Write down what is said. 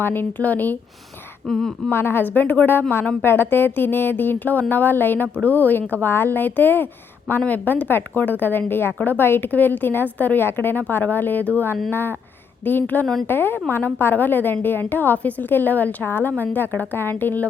మన ఇంట్లోని మన హస్బెండ్ కూడా మనం పెడితే తినే దీంట్లో ఉన్న వాళ్ళు అయినప్పుడు ఇంకా వాళ్ళనైతే మనం ఇబ్బంది పెట్టకూడదు కదండి. ఎక్కడో బయటికి వెళ్ళి తినేస్తారు, ఎక్కడైనా పర్వాలేదు అన్న దీంట్లోనుంటే మనం పర్వాలేదండి. అంటే ఆఫీసులకి వెళ్ళే వాళ్ళు చాలామంది అక్కడ క్యాంటీన్లో.